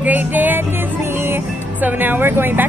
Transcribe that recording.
Great day at Disney. So now we're going back.